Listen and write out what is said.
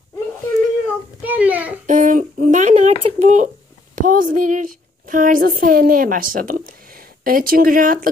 Vitamin yok değil mi? Ben artık bu poz verir tarzı sevmeye başladım. Çünkü rahatlıkla.